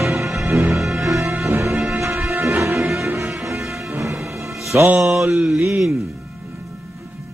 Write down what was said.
Solín.